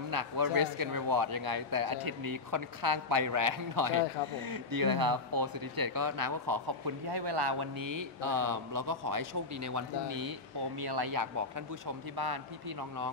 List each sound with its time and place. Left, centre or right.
0.1 s speech: right